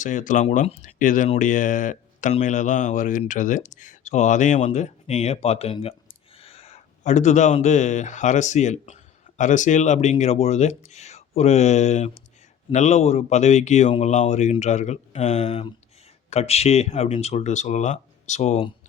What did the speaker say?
செய்யறதுலாம் கூட இதனுடைய தன்மையில் தான் வருகின்றது. ஸோ அதையும் வந்து நீங்கள் பார்த்துக்குங்க. அடுத்ததாக வந்து அரசியல். அரசியல் அப்படிங்கிற பொழுது ஒரு நல்ல ஒரு பதவிக்கு இவங்கெல்லாம் வருகின்றார்கள். கட்சி அப்படின்னு சொல்லிட்டு சொல்லலாம். ஸோ.